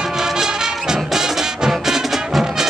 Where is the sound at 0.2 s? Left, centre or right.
Centre.